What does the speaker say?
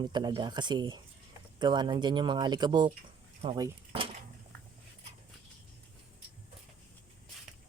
Talaga kasi gawa nandyan yung mga alikabok. Okay.